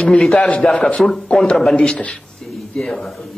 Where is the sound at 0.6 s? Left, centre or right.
Centre.